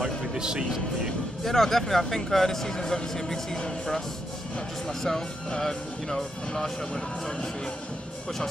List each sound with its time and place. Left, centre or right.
0.0 s a man's voice: centre
1.4 s speech: centre